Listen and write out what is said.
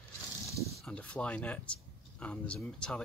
And a fly net, and there's a metallic